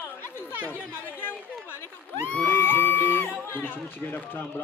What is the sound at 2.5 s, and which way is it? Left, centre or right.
Music, left.